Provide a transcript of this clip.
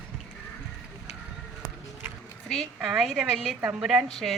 Shri Ayiravalli Thampuran.